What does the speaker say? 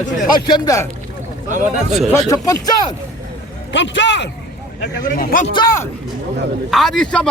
650, 50, 50, 50। আর ইসব।